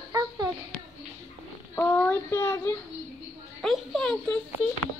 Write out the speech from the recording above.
É o Pedro. Oi, Pedro. Oi, Fantasy.